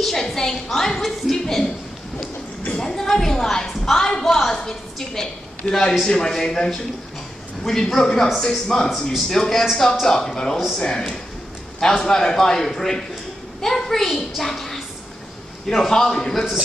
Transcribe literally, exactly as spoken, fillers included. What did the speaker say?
T-shirt saying, "I'm with stupid." And then I realized I was with stupid. Did I just hear my name mentioned? We've been broken up six months and you still can't stop talking about old Sammy. How's about I buy you a drink? They're free, jackass. You know, Holly, your lips are